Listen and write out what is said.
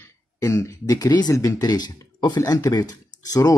ان decrease ال penetration of ال antibiotic through.